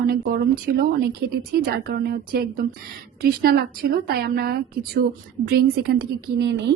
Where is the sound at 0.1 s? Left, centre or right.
Right.